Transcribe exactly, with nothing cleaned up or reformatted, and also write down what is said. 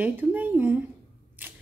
Jeito nenhum.